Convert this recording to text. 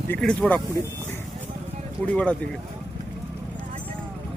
इकडेच वडा, पुढे पुढे वडा तिकडे.